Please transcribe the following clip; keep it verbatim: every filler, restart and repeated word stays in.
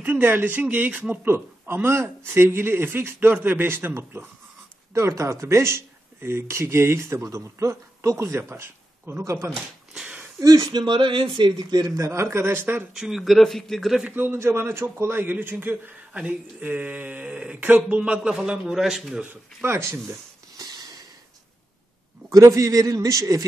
Bütün değerler için G X mutlu. Ama sevgili F X dört ve beşte mutlu. dört artı beş ki G X de burada mutlu. dokuz yapar. Konu kapanır. üç numara en sevdiklerimden arkadaşlar. Çünkü grafikli, grafikli olunca bana çok kolay geliyor. Çünkü hani e, kök bulmakla falan uğraşmıyorsun. Bak şimdi. Grafiği verilmiş. F